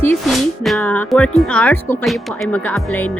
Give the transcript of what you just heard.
CC na working hours kung kayo po ay mag apply.